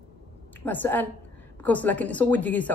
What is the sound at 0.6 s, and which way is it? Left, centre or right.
A woman's voice, centre.